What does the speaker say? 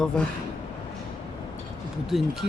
Nowe budynki.